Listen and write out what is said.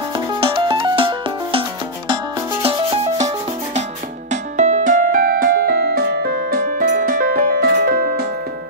(no speech)